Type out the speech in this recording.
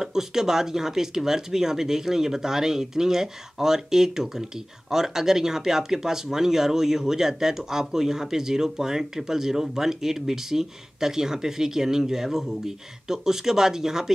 उसके बाद यहाँ पे इसकी वर्थ भी यहाँ पे देख लें, ये बता रहे हैं इतनी है और एक टोकन की। और अगर यहाँ पे आपके पास 1 यूरो ये हो जाता है तो आपको यहाँ पे 0.00018 BTC तक यहाँ पे फ्री की अर्निंग जो है वो होगी। तो उसके बाद यहाँ पे।